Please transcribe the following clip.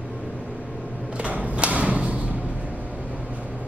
(no speech)